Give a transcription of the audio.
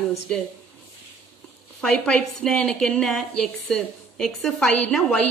Used. 5 pipesனா எனக்கு என்ன? X. X 5னா Y.